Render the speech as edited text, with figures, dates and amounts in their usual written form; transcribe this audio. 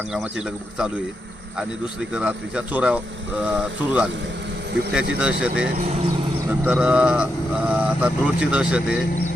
हंगामाची लगबग चालू आहे आणि दुसरीकडे रात्रीच्या चोऱ्या सुरू झालेल्या आहेत. बिबट्याची दहशत आहे, नंतर आता ड्रोनची दहशत आहे.